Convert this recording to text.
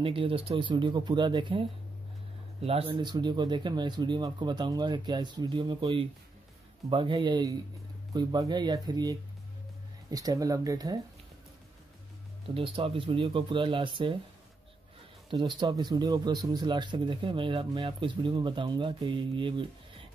के लिए दोस्तों इस वीडियो को पूरा देखें, लास्ट में इस वीडियो को देखें। मैं इस वीडियो में आपको बताऊंगा कि क्या इस वीडियो में कोई बग है या फिर ये स्टेबल अपडेट है। तो दोस्तों आप इस वीडियो को पूरा शुरू से लास्ट तक देखें। मैं आपको इस वीडियो में बताऊंगा कि ये।